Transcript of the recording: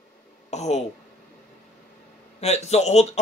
Oh. So hold.